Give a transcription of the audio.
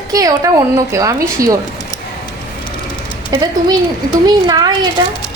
কে ওটা? অন্য কেউ, আমি শিওর। এটা তুমি, তুমি নাই এটা।